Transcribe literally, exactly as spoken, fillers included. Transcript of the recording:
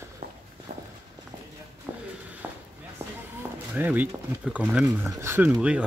Ouais, oui, on peut quand même se nourrir.